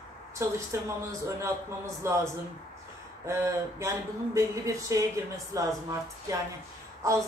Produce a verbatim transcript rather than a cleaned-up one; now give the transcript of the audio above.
Çalıştırmamız, öne atmamız lazım. Ee, yani bunun belli bir şeye girmesi lazım artık. Yani az.